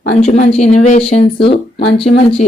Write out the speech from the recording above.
మంచి మంచి ఇన్నోవేషన్స్, మంచి మంచి.